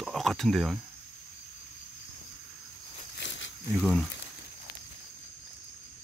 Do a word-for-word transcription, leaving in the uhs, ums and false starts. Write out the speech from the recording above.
똑같은데요. 이거는.